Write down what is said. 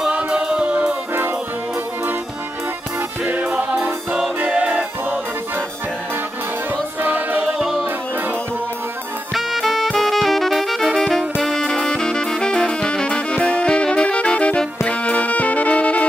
Posłaną drogą. Wzięłam sobie poduszeczkę posłaną drogą.